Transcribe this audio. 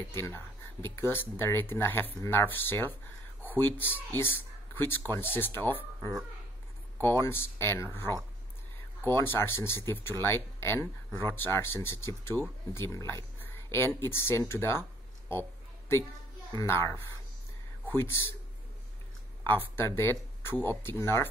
Retina, because the retina have nerve cell which consists of cones and rod. Cones are sensitive to light and rods are sensitive to dim light, and it's sent to the optic nerve, which after that through optic nerve.